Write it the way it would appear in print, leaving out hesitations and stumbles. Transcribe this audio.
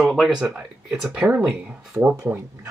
So like I said, it's apparently 4.9